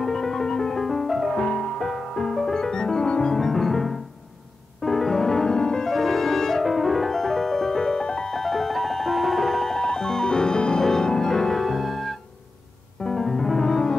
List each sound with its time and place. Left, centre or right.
0.0 s music: centre
0.8 s music: centre
1.3 s piano: centre
3.3 s piano: centre
4.8 s music: centre
5.9 s music: centre; by 8.4 s left
8.4 s music: centre
13.2 s music: centre